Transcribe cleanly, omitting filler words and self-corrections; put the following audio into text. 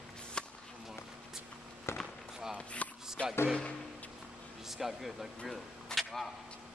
One more. Wow, you just got good. You just got good, like really. Wow.